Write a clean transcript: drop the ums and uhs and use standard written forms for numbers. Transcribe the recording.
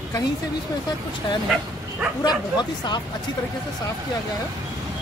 कहीं से भी इसमें ऐसा कुछ है नहीं, पूरा बहुत ही साफ, अच्छी तरीके से साफ किया गया है।